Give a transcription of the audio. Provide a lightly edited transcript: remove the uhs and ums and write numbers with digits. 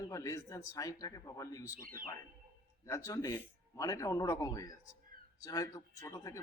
বা less than সাইনটাকে properly use করতে পারেনি, যার জন্যে মানেটা অন্যরকম হয়ে যাচ্ছে। সে হয়তো ছোট থেকে।